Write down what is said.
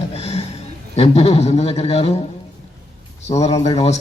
MP Chandrasekhar గారు, సోదరులందరికీ నమస్కారం.